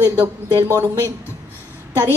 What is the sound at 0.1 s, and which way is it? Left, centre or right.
Speech, right.